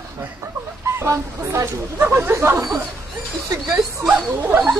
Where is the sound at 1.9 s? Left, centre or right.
Right.